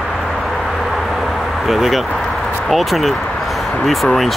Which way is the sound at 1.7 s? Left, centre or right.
Centre.